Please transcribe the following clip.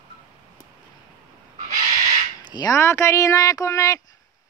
Ja, Karina, jeg kommer.